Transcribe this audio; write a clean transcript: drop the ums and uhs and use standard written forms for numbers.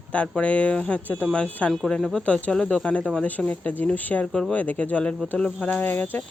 তারপরে হচ্ছে তোমার স্নান করে নেবো। তো চলো দোকানে তোমাদের সঙ্গে একটা জিনিস শেয়ার করবো। এদিকে জলের বোতলও ভরা হয়ে গেছে।